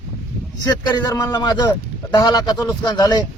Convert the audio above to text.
शेतकरी जर म्हणला माझं 10 लाखाचं नुकसान झालंय.